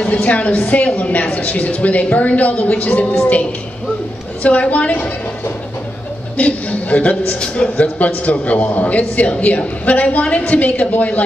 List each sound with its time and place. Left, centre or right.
0.0 s a man's voice: left
4.4 s a man's voice: left
6.3 s a man's voice: left